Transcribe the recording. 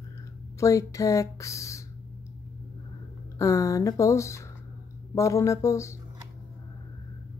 Playtex nipples, bottle nipples.